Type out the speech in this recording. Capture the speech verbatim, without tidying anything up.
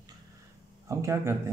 हम क्या करते हैं?